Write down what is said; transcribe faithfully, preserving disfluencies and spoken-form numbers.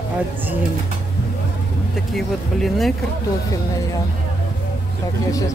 Один. Вот такие вот блины картофельные. Так, я сейчас.